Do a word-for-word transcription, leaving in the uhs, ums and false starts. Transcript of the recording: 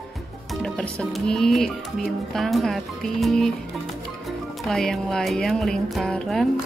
Ada persegi, bintang, hati, layang-layang, lingkaran.